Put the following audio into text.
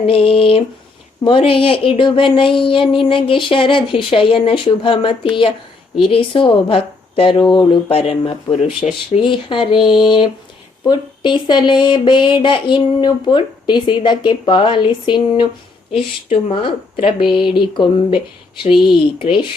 ಮೊರೆಯ ಇಡುವೆನಯ್ಯ ನಿನಗೆ ಶರಧಿ ಶಯನ ಶುಭಮತಿಯ ಇರಿಸೋ ಭಕ್ತರೋಳು ಪರಮಪುರುಷ ಶ್ರೀಹರೇ. ಪುಟ್ಟಿಸಲೇ ಬೇಡ ಇನ್ನು, ಪುಟ್ಟಿಸಿದಕ್ಕೆ ಪಾಲಿಸಿನ್ನು, ಇಷ್ಟು ಮಾತ್ರ ಬೇಡಿಕೊಂಬೆ ಶ್ರೀಕೃಷ್ಣ.